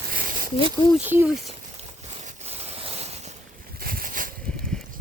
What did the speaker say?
Не получилось.